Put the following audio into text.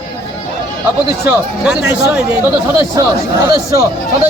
2500, 2700, 2700, 2700।